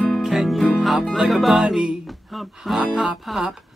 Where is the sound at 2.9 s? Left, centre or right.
Centre.